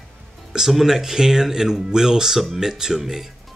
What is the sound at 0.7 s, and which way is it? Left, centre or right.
Speech, centre.